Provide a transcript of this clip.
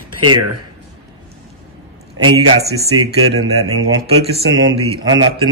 Pear. And you guys can see it good in that angle. I'm focusing on the unauthentic.